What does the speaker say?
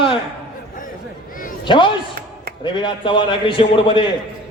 शाबाश. रविराज चव्हाण अग्रेसिव्ह मोड मध्ये.